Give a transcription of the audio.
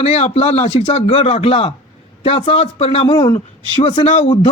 आपला नाशिकचा गड राखला. त्याचाच परिणाम म्हणून शिवसेना उद्धव.